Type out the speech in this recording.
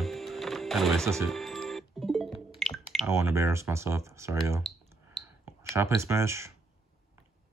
Anyways, that's it. I don't want to embarrass myself. Sorry, y'all. Should I play Smash?